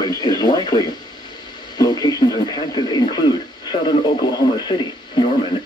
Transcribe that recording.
Is likely. Locations impacted include southern Oklahoma City, Norman,